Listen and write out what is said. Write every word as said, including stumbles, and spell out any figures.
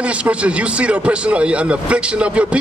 These scriptures, you see the oppression and affliction of your people.